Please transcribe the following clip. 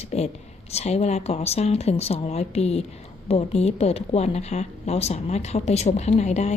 11 ใช้เวลาก่อสร้างถึง 200 ปี โบสถ์นี้เปิดทุกวันนะคะ เราสามารถเข้าไปชมข้างในได้